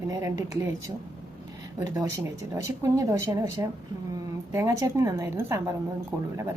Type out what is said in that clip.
പിന്നെ 2 ഇഡ്ഡലി കഴിച്ചു, ഒരു ദോശയും കഴിച്ചു. ദോശ കുഞ്ഞു ദോശയാണ്, പക്ഷേ തേങ്ങാ ചട്നി നന്നായിരുന്നു. സാമ്പാറൊന്നും കൊള്ളൂല.